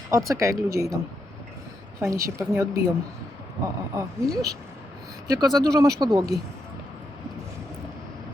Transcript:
O, czekaj, jak ludzie idą. Fajnie się pewnie odbiją. O, o, o, widzisz? Tylko za dużo masz podłogi.